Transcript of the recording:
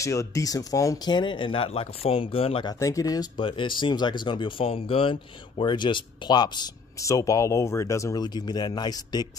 A decent foam cannon and not like a foam gun like I think it is, but it seems like it's going to be a foam gun where it just plops soap all over. It doesn't really give me that nice thick